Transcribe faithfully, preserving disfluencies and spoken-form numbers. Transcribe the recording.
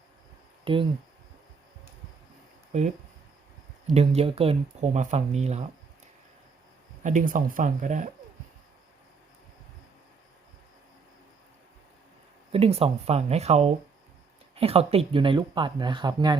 ดึง ปึ๊บ ดึงเยอะเกินโผล่มาฝั่งนี้แล้ว ดึงสองฝั่งก็ได้ ก็ดึงสองฝั่งให้เขา ให้เขาติดอยู่ในลูกปัดนะครับงาน